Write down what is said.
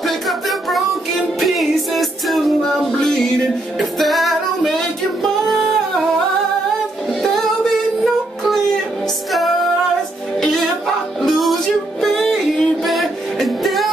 Pick up the broken pieces till I'm bleeding. If that'll make you mine, there'll be no clear skies if I lose you, baby. And there'll